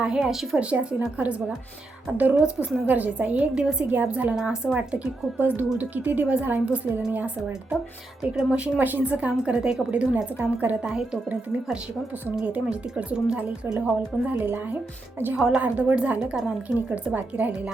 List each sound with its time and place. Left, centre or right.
0.0 s a woman's voice: centre
3.8 s a woman's voice: right
5.4 s a woman's voice: right
8.2 s a woman's voice: centre
9.4 s a woman's voice: centre
10.8 s a woman's voice: centre
12.5 s a woman's voice: centre
14.3 s a woman's voice: centre
15.4 s a woman's voice: centre
15.6 s a woman's voice: centre